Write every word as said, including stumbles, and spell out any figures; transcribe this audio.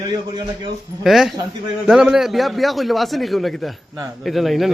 হ্যাঁ, না না, মানে বিয়া বিয়া করলে আছে নি কেউ না কিতা? না। এটা নাই না।